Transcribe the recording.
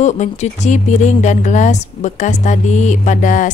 Mencuci piring dan gelas bekas tadi pada.